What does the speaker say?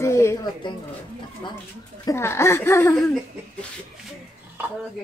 Sí. Esto lo tengo tapado. Solo que